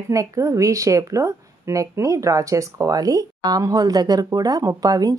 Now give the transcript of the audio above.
Neck వి షేప్లో నెక్ని draw చేసుకోవాలి. Arm whole దగ్గర కూడా 3/4 ఇంచ్.